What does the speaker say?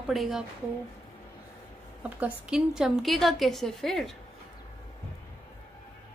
पड़ेगा आपको, आपका स्किन चमकेगा कैसे फिर?